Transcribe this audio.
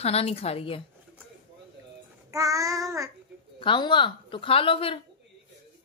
खाना नहीं खा रही है। खाऊंगा तो खा लो फिर।